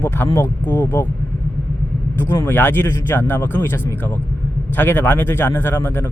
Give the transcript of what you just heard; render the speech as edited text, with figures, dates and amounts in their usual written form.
뭐 밥 먹고 뭐 누구는 뭐 야지를 주지 않나 막 그런 거 있지 않습니까? 막 자기들 마음에 들지 않는 사람한테는.